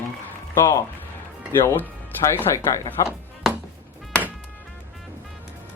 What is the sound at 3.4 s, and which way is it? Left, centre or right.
Music, centre.